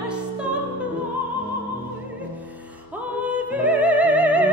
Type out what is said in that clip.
Næstan blæ að.